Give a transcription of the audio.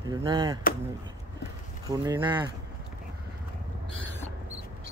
Yun na. Kunin na.